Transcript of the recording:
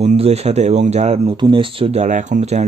বন্ধুদের সাথে। এবং যারা নতুন এসছো, যারা এখনও চ্যানেল।